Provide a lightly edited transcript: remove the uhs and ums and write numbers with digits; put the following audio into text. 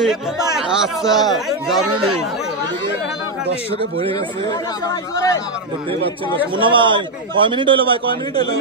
আচ্ছা যাবেনি, এদিকে দর্শকে ভরে গেছে, দেখতেই পাচ্ছেন। মুন্না ভাই কয় মিনিট হলো ভাই, কয় মিনিট হলো?